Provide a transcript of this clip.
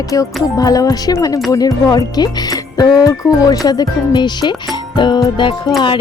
ও খুব ভালোবাসে, মানে বোনের বরকে, তো খুব ওর সাথে খুব মেশে। তো দেখো আর।